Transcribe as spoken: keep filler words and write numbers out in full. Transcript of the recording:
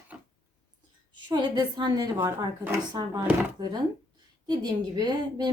Şöyle desenleri var arkadaşlar bardakların. Dediğim gibi benim